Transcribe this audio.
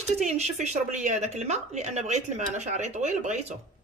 حتى تينشف يشرب ليا داك الماء، لأن بغيت الماء، أنا شعري طويل بغيته.